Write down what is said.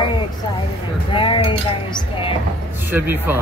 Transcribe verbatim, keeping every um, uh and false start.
Very excited and very, very scared. Should be fun.